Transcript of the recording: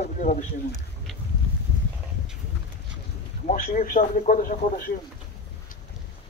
בלי רבי שמעון. כמו שאי אפשר בלי קודש הקודשים.